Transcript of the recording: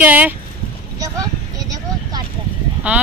क्या है? देखो, ये देखो, काट रहा है। हाँ।